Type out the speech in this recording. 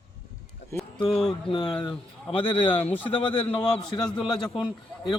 তো আমাদের মুর্শিদাবাদের নবাব সিরাজদৌল্লা যখন এরকম।